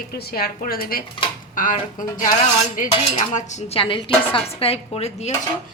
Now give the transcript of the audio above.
একটু শেয়ার করে দেবে। আর যারা অলরেডি আমার চ্যানেলটি সাবস্ক্রাইব করে দিয়েছো।